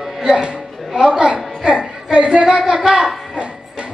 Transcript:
या, हो का? कैसे का काका?